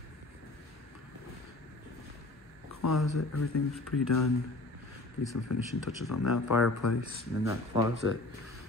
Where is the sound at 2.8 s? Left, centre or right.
Left.